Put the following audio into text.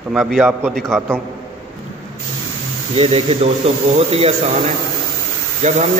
तो मैं अभी आपको दिखाता हूँ। ये देखिए दोस्तों, बहुत ही आसान है। जब हमने